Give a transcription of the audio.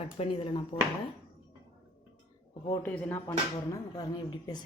Cut பண்ணி இதில் நான் போடுறேன். போட்டு இது என்ன பண்ண போகிறேன்னா, பாருங்கள் எப்படி.